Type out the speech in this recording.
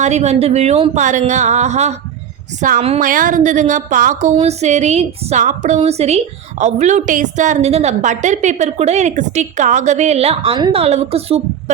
மாதிரி வந்து விழுவும் பாருங்க. ஆஹா, செம்மையாக இருந்ததுங்க. பார்க்கவும் சரி, சாப்பிடவும் சரி, அவ்வளோ டேஸ்ட்டாக இருந்தது. அந்த பட்டர் பேப்பர் கூட எனக்கு ஸ்டிக் ஆகவே இல்லை. அந்த அளவுக்கு சூப்பர்.